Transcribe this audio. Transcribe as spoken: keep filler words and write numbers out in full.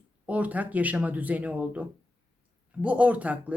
Ortak yaşama düzeni oldu. Bu ortaklık